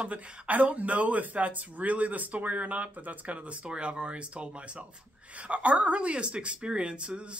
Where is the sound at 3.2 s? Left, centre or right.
Right.